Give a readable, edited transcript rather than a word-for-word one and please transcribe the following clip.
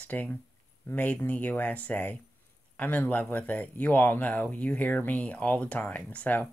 Made in the USA. I'm in love with it. You all know. You hear me all the time. So.